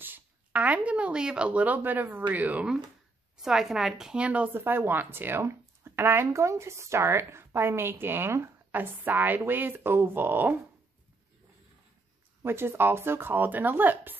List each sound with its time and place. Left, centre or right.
0.0 s speech: right
3.4 s a woman's voice: centre
4.6 s speech: right
8.7 s speech: right
12.4 s speech: right